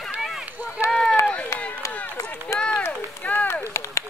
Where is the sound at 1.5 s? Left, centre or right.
Left.